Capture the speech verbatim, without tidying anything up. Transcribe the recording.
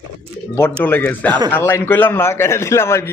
বড্ড লেগেছে। আর আর লাইন কইলাম না, কেটে দিলাম আর কি।